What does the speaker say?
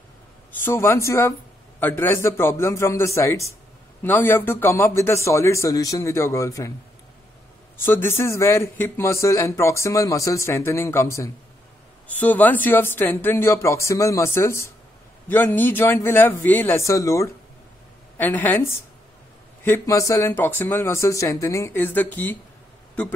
So once you have addressed the problem from the sides, now you have to come up with a solid solution with your girlfriend. So this is where hip muscle and proximal muscle strengthening comes in. So once you have strengthened your proximal muscles, your knee joint will have way lesser load, and hence hip muscle and proximal muscle strengthening is the key to